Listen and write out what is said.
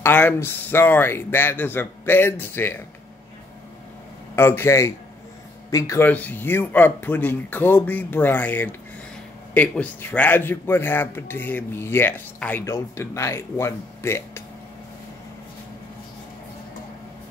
I'm sorry, that is offensive. Okay? Because you are putting Kobe Bryant, it was tragic what happened to him, yes. I don't deny it one bit.